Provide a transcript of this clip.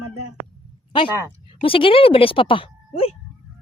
Ay, masige ba des papa? Uy.